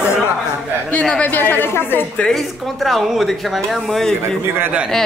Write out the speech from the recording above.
E nós vai viajar daqui a pouco. 3 contra 1, vou ter que chamar minha mãe aqui. Vai comigo, né, Dani? É.